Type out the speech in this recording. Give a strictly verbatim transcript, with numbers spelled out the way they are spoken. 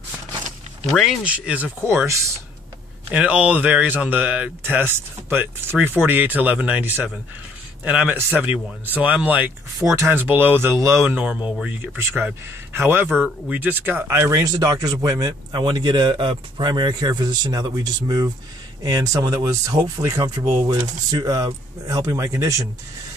Range is, of course, and it all varies on the test, but three forty-eight to eleven ninety-seven. And I'm at seventy-one. So I'm like four times below the low normal where you get prescribed. However, we just got, I arranged a doctor's appointment. I want to get a, a primary care physician now that we just moved, and someone that was hopefully comfortable with uh, helping my condition.